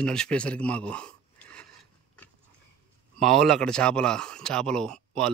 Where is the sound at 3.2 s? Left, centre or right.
Centre.